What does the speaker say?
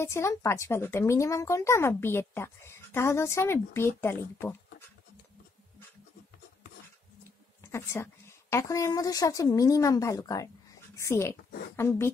পেয়েছিলাম 5 ভ্যালুতে। মিনিমাম কোনটা? আমার বি এরটা। তাহলে হচ্ছে আমি বি এরটা লিখবো। আচ্ছা, এখন এর মধ্যে সবচেয়ে মিনিমাম ভ্যালু কার? সি এর। আমি বি।